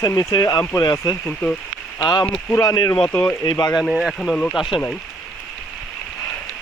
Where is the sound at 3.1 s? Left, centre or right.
Left.